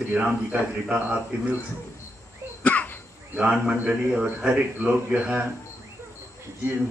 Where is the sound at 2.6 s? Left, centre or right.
Left.